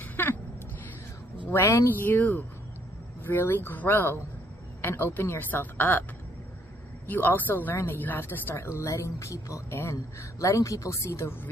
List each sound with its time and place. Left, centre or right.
0.0 s a sound: left
1.5 s speech: left
7.1 s speech: left